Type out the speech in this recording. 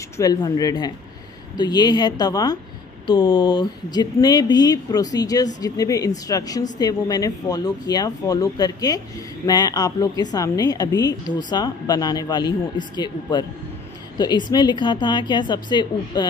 1200 है। तो ये है तवा। तो जितने भी प्रोसीजर्स, जितने भी इंस्ट्रक्शंस थे वो मैंने फॉलो किया। फॉलो करके मैं आप लोग के सामने अभी डोसा बनाने वाली हूँ इसके ऊपर। तो इसमें लिखा था क्या सबसे